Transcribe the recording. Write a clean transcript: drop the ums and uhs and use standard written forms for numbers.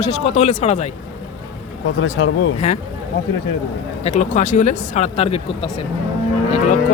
শেষ কত হলে ছাড়া যায়? কত হলে ছাড়বো? হ্যাঁ, 80 হলে ছেড়ে দেবো। 1,80,000 হলে ছাড়ার টার্গেট করতেছেন। 1 লক্ষ।